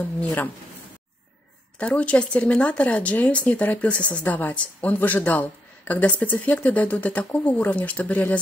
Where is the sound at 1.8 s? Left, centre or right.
Centre.